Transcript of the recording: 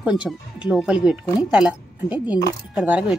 కొంచెం లోపలికి పెట్టుకొని తల అంటే దీన్ని ఇక్కడ వరకు.